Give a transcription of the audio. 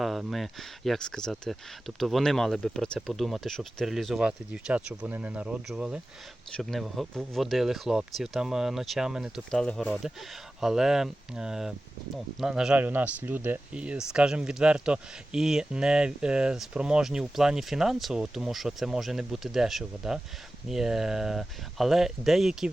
Ми, як сказати, тобто вони мали би про це подумати, щоб стерилізувати дівчат, щоб вони не народжували, щоб не водили хлопців там ночами, не топтали городи. Але, ну, на жаль, у нас люди, скажімо відверто, і не спроможні у плані фінансового, тому що це може не бути дешево, да? Але деякі.